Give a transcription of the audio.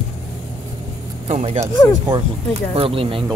Oh my god, this thing's horribly, horribly mangled.